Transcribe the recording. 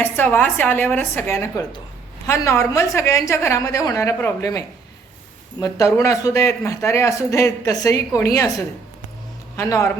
गॅसचा वास आल्यावरच सगळ्यांना कळतो. हा नॉर्मल सगळ्यांच्या घरामध्ये होणारा प्रॉब्लेम आहे. मग तरुण असू देत, म्हातारे असू देत, कसंही कोणीही असू देत, हा नॉर्मल.